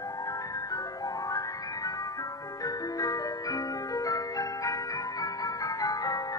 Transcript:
(no speech)